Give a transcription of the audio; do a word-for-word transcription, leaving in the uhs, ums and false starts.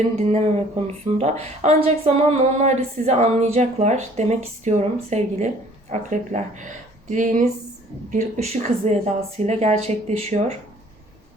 Dinlememe konusunda. Ancak zamanla onlar da sizi anlayacaklar demek istiyorum sevgili akrepler. Dileğiniz bir ışık hızı edasıyla gerçekleşiyor.